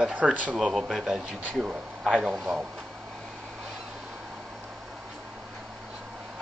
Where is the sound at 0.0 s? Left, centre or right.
Centre.